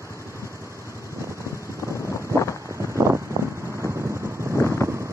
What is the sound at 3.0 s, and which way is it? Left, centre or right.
Vehicle, right.